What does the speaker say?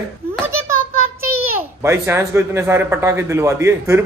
मुझे pop up चाहिए। भाई साइंस को इतने सारे पटाखे दिलवा दिए, फिर।